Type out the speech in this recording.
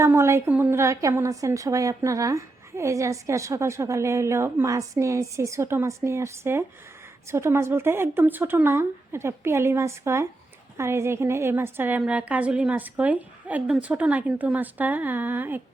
আসসালামু আলাইকুম বন্ধুরা, কেমন আছেন সবাই আপনারা? এই যে আজকে সকাল সকালে হইলো মাছ নিয়ে এসেছি, ছোটো মাছ নিয়ে আসছে। ছোটো মাছ বলতে একদম ছোট না, এটা পিয়ালি মাছ কয়। আর এই যে এখানে এই মাছটারে আমরা কাজুলি মাছ কই। একদম ছোট না কিন্তু মাছটা।